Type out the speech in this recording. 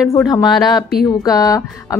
Food हमारा, पीहू का।